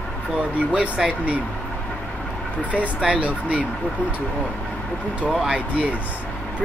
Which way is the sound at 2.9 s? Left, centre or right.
Right.